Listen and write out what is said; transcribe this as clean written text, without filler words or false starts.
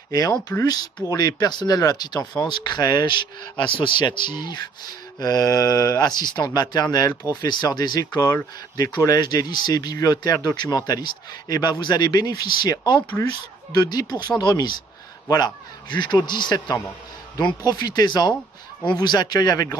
Et en plus, pour les personnels de la petite enfance, crèches, associatifs, assistantes maternelles, professeurs des écoles, des collèges, des lycées, bibliothécaires, documentalistes, et ben vous allez bénéficier en plus de 10% de remise. Voilà, jusqu'au 10 septembre. Donc profitez-en, on vous accueille avec grand